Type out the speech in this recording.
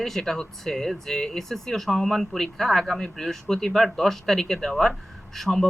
সেটা হচ্ছে যে এসএসসি ও সমমান পরীক্ষা আগামী বৃহস্পতিবার 10 তারিখে দেওয়ার সম্ভাবনা।